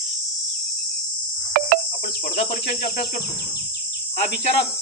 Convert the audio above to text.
आपण स्पर्धा परीक्षांचा अभ्यास करतो. हा बिचारा.